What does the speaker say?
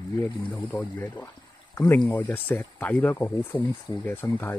魚啊，見到好多魚喺度啊。咁另外就石底都一個好豐富嘅生態。